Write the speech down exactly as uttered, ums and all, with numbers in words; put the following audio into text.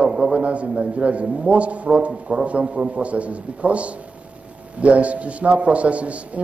Of governance in Nigeria is the most fraught with corruption-prone processes because their institutional processes.